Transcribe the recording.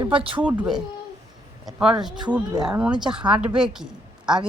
এরপর ছুটবে, এরপর ছুটবে, আর মনে হচ্ছে হাঁটবে কি আগে।